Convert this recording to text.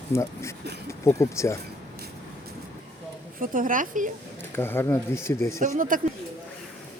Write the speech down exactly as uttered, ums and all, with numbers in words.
На покупця. Фотографію? Така гарна двісті десять. Та воно так.